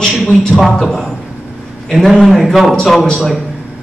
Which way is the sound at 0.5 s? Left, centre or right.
Centre.